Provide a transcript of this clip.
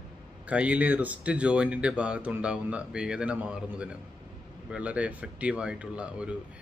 കയ്യിലെ റിസ്റ്റ് ജോയിൻറ്റിൻ്റെ ഭാഗത്തുണ്ടാവുന്ന വേദന മാറുന്നതിന് വളരെ എഫക്റ്റീവായിട്ടുള്ള ഒരു